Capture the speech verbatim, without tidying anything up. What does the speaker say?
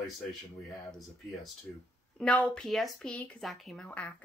PlayStation we have is a P S two. No, P S P, because that came out after.